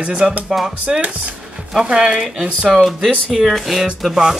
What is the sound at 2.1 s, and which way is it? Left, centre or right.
Speech, centre.